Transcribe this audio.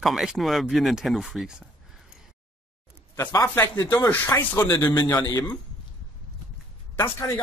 Kommen echt nur wir Nintendo-Freaks. Das war vielleicht eine dumme Scheißrunde, Dominion eben. Das kann ich